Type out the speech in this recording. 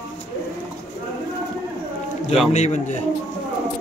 जामनी पंजे।